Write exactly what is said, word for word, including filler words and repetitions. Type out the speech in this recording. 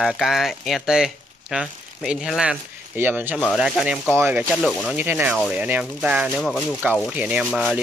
ca e tê ha, made in Thái Lan. Thì giờ mình sẽ mở ra cho anh em coi cái chất lượng của nó như thế nào để anh em chúng ta nếu mà có nhu cầu thì anh em liên.